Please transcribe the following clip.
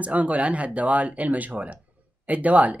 أو نقول عنها الدوال المجهولة. الدوال.